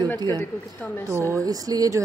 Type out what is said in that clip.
होती है, तो इसलिए जो।